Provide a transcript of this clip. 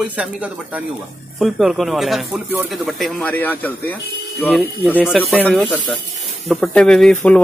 कोई सेमी का दुपट्टा नहीं होगा, फुल प्योर होने वाले हैं। फुल प्योर के दुपट्टे हमारे यहाँ चलते हैं। ये देख सकते हैं व्यूअर्स, दुपट्टे पे भी फुल।